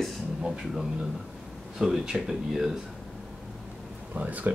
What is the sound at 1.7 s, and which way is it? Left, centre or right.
Speech, centre.